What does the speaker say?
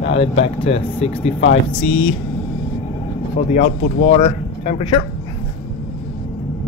Dial it back to 65 C for the output water temperature.